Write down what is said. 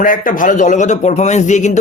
একটা ভালো দলগত পারফরমেন্স দিয়ে কিন্তু।